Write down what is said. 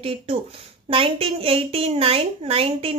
2, 1989, 19.